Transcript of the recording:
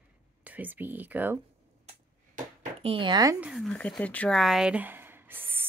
TWSBI Eco. And look at the dried